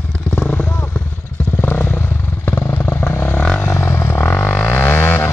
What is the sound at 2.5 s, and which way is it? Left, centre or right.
Vehicle, left.